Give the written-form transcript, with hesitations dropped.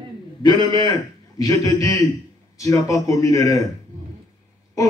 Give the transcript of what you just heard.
Bien-aimé, je te dis, tu n'as pas commis une erreur.